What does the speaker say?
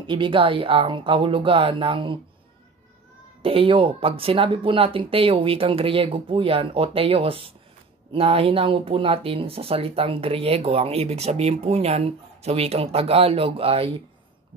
Ibigay ang kahulugan ng Teo. Pag sinabi po natin Teo, wikang Griego po yan, o Theos, na hinango po natin sa salitang Griego. Ang ibig sabihin po niyan sa wikang Tagalog ay